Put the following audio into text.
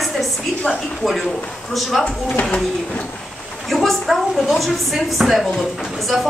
Майстер світла і кольору, проживав у Румунії. Його справу продовжив син Всеволод. За